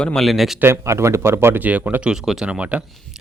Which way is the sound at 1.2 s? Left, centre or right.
Right.